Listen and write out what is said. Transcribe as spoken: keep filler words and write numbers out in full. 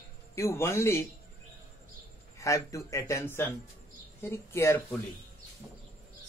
You only have to attention very carefully.